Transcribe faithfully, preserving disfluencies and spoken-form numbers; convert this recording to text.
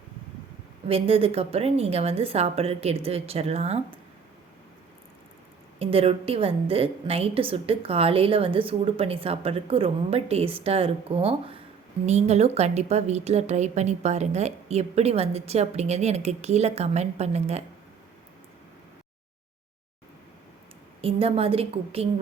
வெந்ததுக்கப்புறம் நீங்கள் வந்து சாப்பிட்றதுக்கு எடுத்து வச்சிடலாம். இந்த ரொட்டி வந்து நைட்டு சுட்டு காலையில் வந்து சூடு பண்ணி சாப்பிட்றதுக்கு ரொம்ப டேஸ்ட்டாக இருக்கும். நீங்களும் கண்டிப்பாக வீட்டில் ட்ரை பண்ணி பாருங்கள். எப்படி வந்துச்சு அப்படிங்கிறது எனக்கு கீழே கமெண்ட் பண்ணுங்கள். இந்த மாதிரி குக்கிங்.